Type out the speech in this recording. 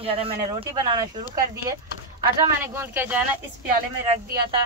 जो है मैंने रोटी बनाना शुरू कर दी है। आटा मैंने गूंद के जो है ना इस प्याले में रख दिया था।